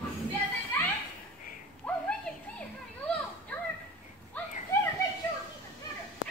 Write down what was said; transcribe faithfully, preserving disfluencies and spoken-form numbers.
The other day? Well, we can see it, you little jerk. Well, you better make sure it's even better.